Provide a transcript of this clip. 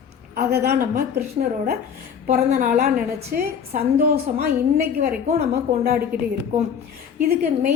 அதை தான் நம்ம கிருஷ்ணரோட பிறந்த நாளாக நினச்சி சந்தோஷமாக இன்னைக்கு வரைக்கும் நம்ம கொண்டாடிக்கிட்டு இருக்கோம். இதுக்கு.